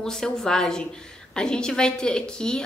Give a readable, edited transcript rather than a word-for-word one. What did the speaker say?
O selvagem. A gente vai ter aqui